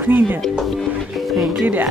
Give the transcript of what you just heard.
Clean it. Thank you, Dad.